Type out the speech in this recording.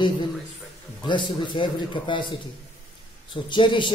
Will bless you with every capacity. So cherish.